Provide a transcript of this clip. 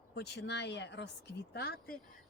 Починає розквітати.